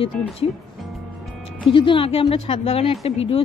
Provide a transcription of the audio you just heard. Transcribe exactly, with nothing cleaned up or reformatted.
তুলছি। কিছুদিন আগে আমরা ছাদ বাগানে একটা ভিডিও।